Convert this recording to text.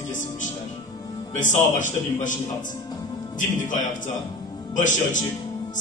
Kesilmişler. Ve sağ başta binbaşı Nihat. Dimdik ayakta, başı açık,